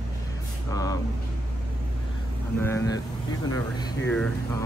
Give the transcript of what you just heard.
And then even over here,